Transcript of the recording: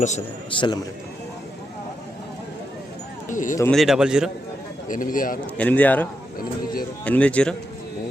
వస్తుంది. Cell number 900 86 86 80 80.